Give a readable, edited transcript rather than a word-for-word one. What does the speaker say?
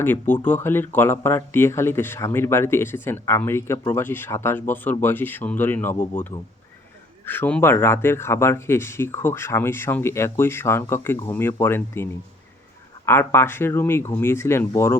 আগে পটুয়াখালীর কলাপাড়ার টিয়াখালীতে স্বামীর বাড়িতে এসেছেন আমেরিকা প্রবাসী ২৭ বছর বয়সী সুন্দরী নববধূ। সোমবার রাতের খাবার খেয়ে শিক্ষক স্বামীর সঙ্গে একই শয়নকক্ষে ঘুমিয়ে পড়েন তিনি। আর পাশের রুমেই ঘুমিয়েছিলেন বড়।